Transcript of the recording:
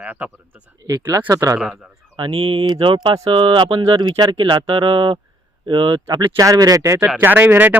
आहे आतापर्यंतचा. 1,17,000. 17,000. आणि जवळपास आपण जर विचार केला तर आपले चार व्हेरायटी आहे, तर चार. चारही व्हेरायटी.